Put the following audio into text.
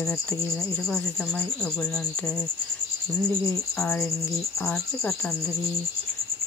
ගත්ත කියලා. ඊට පස්සේ තමයි ඔයගොල්ලන්ට ඉම්ලිගේ ආරෙන්ගේ ආදර කතන්දරේ.